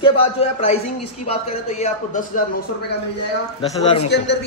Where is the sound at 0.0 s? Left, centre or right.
Centre.